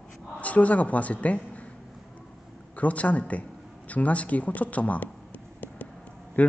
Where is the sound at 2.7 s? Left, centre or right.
Left.